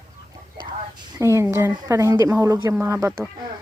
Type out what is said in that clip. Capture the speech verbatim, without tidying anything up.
Ayan dyan, para hindi mahulog yung mga bato.